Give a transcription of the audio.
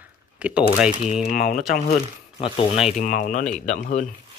Cái tổ này thì màu nó trong hơn, mà tổ này thì màu nó lại đậm hơn.